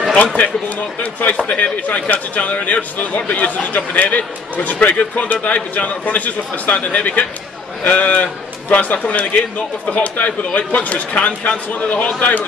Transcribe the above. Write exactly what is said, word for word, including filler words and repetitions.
Untechable knockdown, tries for the heavy to try and catch the Janitor in the air, just doesn't work, but uses the jumping heavy, which is pretty good. Condor dive, but Janitor punishes with the standing heavy kick. Uh, Brandstar coming in again, not with the hawk dive, but the light punch, which can cancel into the hawk dive.